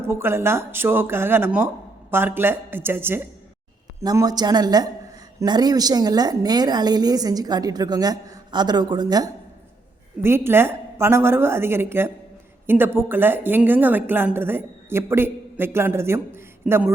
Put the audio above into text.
பூக்களெல்லாம் ஷோவுக்காக நம்ம பார்க்கில் வச்சாச்சு. நம்ம சேனலில் நிறைய விஷயங்களை நேர அலையிலேயே செஞ்சு காட்டிகிட்ருக்கோங்க. ஆதரவு கொடுங்க. வீட்டில் பணவரவு அதிகரிக்க இந்த பூக்களை எங்கெங்கே வைக்கலான்றது, எப்படி வைக்கலான்றதையும் இந்த முழு.